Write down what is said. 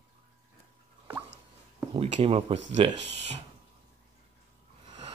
We came up with this.